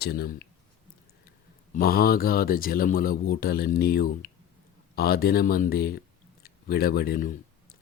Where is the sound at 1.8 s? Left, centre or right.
Left.